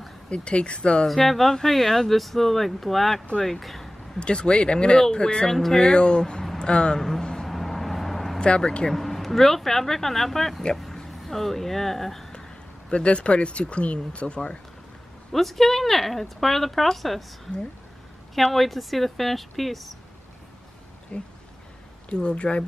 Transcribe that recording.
It takes the... See, I love how you add this little like black like... Just wait, I'm going to put some real fabric here. Real fabric on that part? Yep. Oh yeah. But this part is too clean so far. What's getting there? It's part of the process. Yeah. Can't wait to see the finished piece. Okay. Do a little dry